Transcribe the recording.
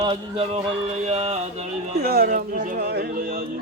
হাজি সাহেব অকল লইয়া, দাড়ি মুরব্বি সাহেব অকল লইয়া।